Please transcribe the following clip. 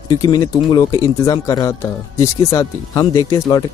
क्योंकि मैंने तुम लोगों का इंतजाम कर रहा था। जिसके साथ ही हम देखते हैं स्लॉटर।